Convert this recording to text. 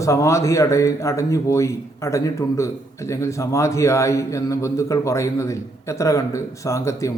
സമാധി അടഞ്ഞുപോയി, അടഞ്ഞിട്ടുണ്ട്, അല്ലെങ്കിൽ സമാധിയായി എന്ന് ബന്ധുക്കൾ പറയുന്നതിൽ എത്ര കണ്ട് സാങ്കത്യം?